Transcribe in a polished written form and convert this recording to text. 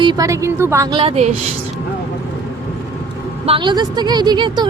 এই পারে কিন্তু বাংলাদেশ। বাংলাদেশ থেকে এইদিকে তো।